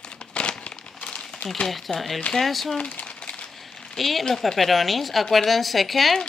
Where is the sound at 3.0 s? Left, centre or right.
Left.